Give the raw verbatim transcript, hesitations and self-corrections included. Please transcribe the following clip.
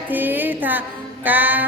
ทีทากา